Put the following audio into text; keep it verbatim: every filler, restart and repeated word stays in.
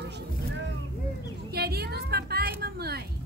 Queridos papai e mamãe.